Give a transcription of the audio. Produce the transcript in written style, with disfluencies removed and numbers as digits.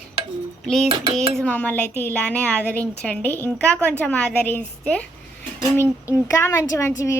Please please మమ్మల్ని అయితే ఇలానే ఆదరించండి. ఇంకా కొంచెం ఆదరిస్తే మేము ఇంకా మంచి మంచి.